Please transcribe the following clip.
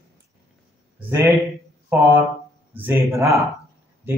Z for zebra.